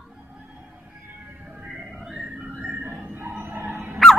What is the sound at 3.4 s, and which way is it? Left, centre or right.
Dog, right.